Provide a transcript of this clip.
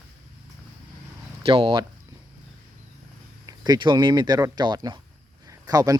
จอด คือช่วงนี้มีแต่รถจอดเนาะ เข้าพรร